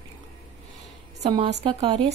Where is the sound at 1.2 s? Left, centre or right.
Right.